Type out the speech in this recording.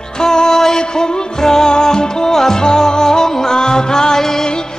คอยคุ้มครองทั่วท้องอ่าวไทย